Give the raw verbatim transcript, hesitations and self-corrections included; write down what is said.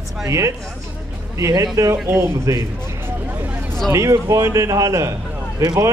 Jetzt die Hände oben sehen. Liebe Freunde in Halle, wir wollen